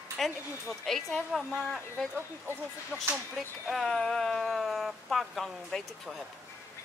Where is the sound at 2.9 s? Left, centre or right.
Centre.